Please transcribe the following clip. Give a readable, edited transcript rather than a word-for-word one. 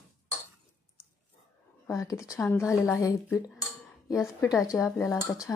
पहा किती छान झालेलं आहे हे पीठ. याच पिठाचे आपल्याला आता छान.